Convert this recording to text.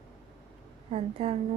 หันทาง